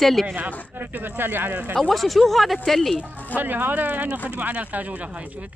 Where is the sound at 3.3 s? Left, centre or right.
Right.